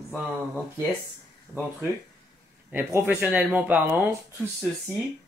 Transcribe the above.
20 pièces, 20 trucs. Mais professionnellement parlant, tout ceci,